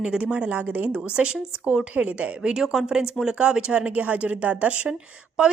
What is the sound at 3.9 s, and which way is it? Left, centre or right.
Speech, right.